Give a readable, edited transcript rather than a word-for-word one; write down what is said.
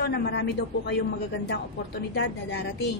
Na marami daw po kayong magagandang oportunidad na darating.